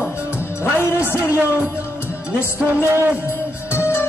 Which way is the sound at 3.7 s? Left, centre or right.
Left.